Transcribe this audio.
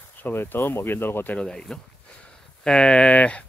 Sobre todo moviendo el gotero de ahí, ¿no?